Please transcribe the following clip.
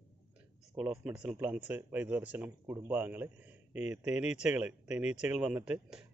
School of medicinal plants Vaidyadarshanam കുടുംബാംഗങ്ങൾ ഈ തേനീച്ചകൾ വന്നിട്ട്.